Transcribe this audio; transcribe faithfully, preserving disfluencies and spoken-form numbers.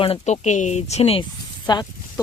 પણ તો કે છે ને શાક.